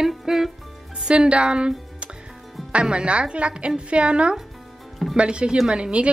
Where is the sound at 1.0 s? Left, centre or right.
Centre.